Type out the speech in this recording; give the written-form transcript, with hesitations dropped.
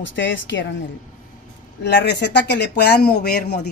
Ustedes quieran la receta que le puedan mover, modificar.